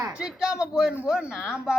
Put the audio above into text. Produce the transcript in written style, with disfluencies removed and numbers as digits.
சிக்காம போயிரும் போது நான்.